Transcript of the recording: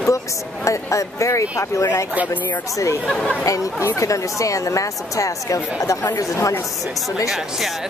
Books a very popular nightclub in New York City, and you can understand the massive task of the hundreds and hundreds of submissions. Gosh, yeah,